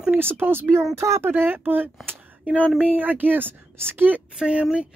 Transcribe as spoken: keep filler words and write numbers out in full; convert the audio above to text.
Company's supposed to be on top of that, but you know what I mean? I guess Skip family.